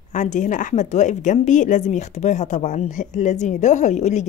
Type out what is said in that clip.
عندي هنا أحمد واقف جنبي، لازم يختبرها طبعا، لازم يدوقها ويقول لي.